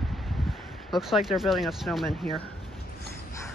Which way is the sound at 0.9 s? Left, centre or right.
Centre.